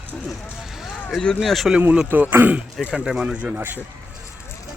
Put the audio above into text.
এই জন্যই আসলে মূলত এখানটায় মানুষজন আসে।